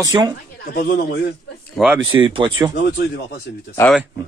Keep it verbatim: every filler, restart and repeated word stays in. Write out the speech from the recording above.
Attention. T'as pas besoin d'envoyer. Ouais, mais c'est pour être sûr. Non, mais toi, il démarre pas, c'est une vitesse. Ah ouais.